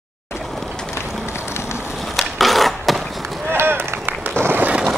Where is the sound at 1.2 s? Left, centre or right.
Left.